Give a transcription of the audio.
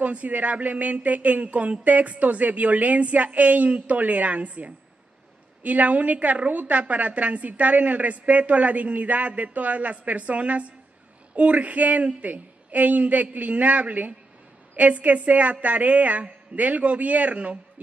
Considerablemente en contextos de violencia e intolerancia. Y la única ruta para transitar en el respeto a la dignidad de todas las personas, urgente e indeclinable, es que sea tarea del gobierno.